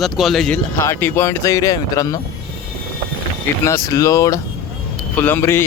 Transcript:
College येईल. हा T पॉईंटचा एरिया आहे मित्रांनो. इथनं सिल्लोड, फुलंब्री.